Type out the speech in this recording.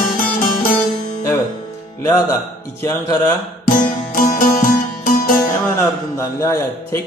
Evet. La'da 2 Ankara. Hemen ardından La'ya tek.